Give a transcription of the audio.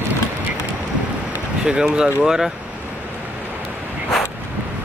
Chegamos agora.